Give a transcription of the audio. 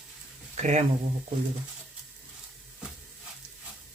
Кремового кольору.